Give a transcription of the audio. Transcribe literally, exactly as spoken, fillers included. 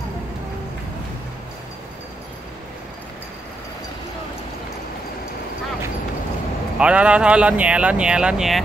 Thôi thôi thôi thôi lên nhà, lên nhà, lên nhà.